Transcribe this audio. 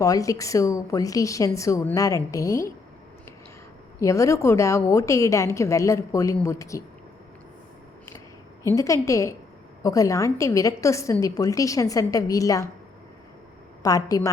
Politics, politicians ఉన్నారంటే ఎవరు కూడా ఓటేయడానికి వెళ్ళరు పోలింగ్ బూత్కి. ఎందుకంటే ఒకలాంటి విరక్తి వస్తుంది. పొలిటీషియన్స్ అంటే వీళ్ళ పార్టీ.